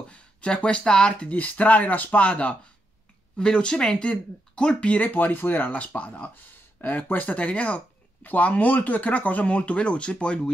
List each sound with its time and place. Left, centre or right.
0.1 s speech: centre